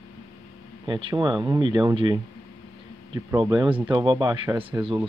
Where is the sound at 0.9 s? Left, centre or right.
Centre.